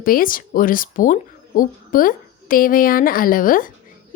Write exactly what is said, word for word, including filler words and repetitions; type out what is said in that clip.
Paste ஒரு spoon, உப்பு தேவையான அளவு.